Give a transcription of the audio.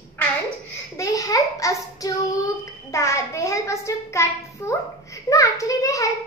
And they help us to cut food. No, actually they help